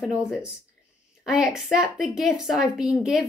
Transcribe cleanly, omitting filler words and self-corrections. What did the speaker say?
and others. I accept the gifts I've been given.